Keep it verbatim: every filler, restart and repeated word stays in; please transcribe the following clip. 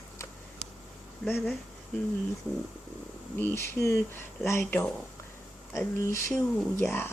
ได้ไหมอืมหู นี่ชื่อลายดอก อันนี้ชื่อหูยา